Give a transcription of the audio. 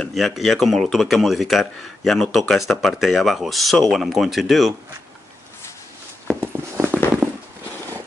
Ya como lo tuve que modificar, ya no toca esta parte ahí abajo. So what I'm going to do